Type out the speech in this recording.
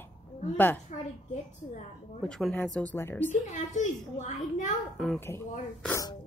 B. Try to get to that water. Which one has those letters? You can actually glide now. Okay. Waterfall.